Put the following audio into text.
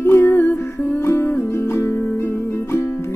You.